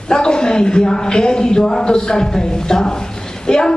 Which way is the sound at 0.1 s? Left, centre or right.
Centre.